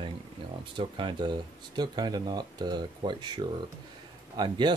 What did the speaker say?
You know, I'm still kind of not quite sure. I'm guessing.